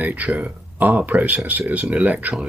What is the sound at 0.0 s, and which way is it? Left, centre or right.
Speech, right.